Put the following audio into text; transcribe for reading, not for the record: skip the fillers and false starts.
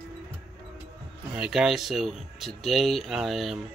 Alright guys, so today I am